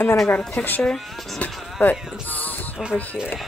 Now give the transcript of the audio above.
And then I got a picture, but it's over here.